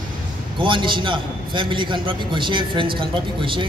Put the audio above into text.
Koa nishina family khan pra bi koise, friends khan pra bi koise.